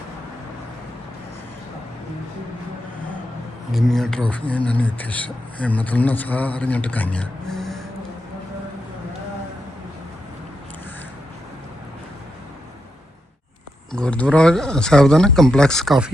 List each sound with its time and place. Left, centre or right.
3.7 s speech: centre
13.9 s speech: centre